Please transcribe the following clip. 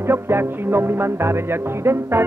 Gli occhiacci, non mi mandare gli accidentacci.